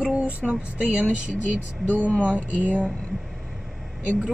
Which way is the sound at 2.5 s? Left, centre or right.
Right.